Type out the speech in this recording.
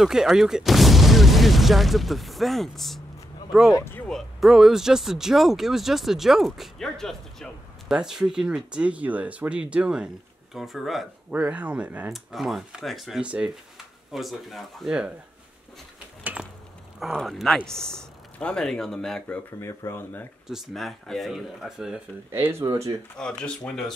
Okay, are you okay? Dude, you just jacked up the fence. Bro, it was just a joke. It was just a joke. You're just a joke. That's freaking ridiculous. What are you doing? Going for a ride. Wear a helmet, man. Come on. Thanks, man. Be safe. Always looking out. Yeah. Oh, nice. I'm editing on the Mac, bro. Premiere Pro on the Mac. Just Mac. Yeah, you know. I feel you. I feel you. Ace, what about you? Just Windows.